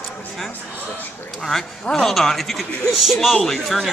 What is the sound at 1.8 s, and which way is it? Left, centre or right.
A man's voice, centre.